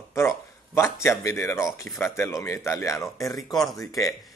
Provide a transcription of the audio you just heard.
Però vatti a vedere Rocky, fratello mio italiano, e ricordi che